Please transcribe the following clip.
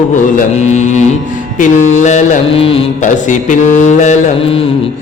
పువ్వులం, పిల్లలం పసిపిల్లలం.